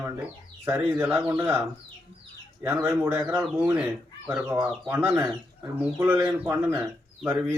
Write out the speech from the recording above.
అండి. సరే, ఇది ఎలాగుండగా 83 ఎకరాల భూమిని మరి ఒక కొండని, ముంపులో లేని కొండని మరి.